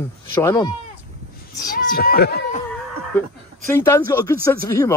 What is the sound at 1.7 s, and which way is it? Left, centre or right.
Speech, left.